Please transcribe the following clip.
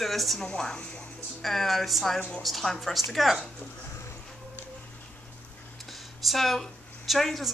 Dentist in a while, and I decided, well, it's time for us to go. So Jade is